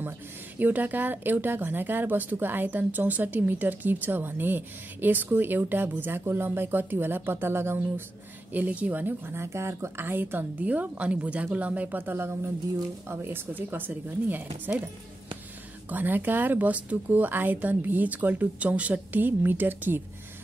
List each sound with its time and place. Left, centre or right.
0.6 s speech: right
8.5 s speech: right
15.9 s speech: right